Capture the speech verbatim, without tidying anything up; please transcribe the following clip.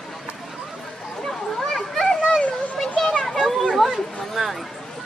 ហ្នឹងហើយ។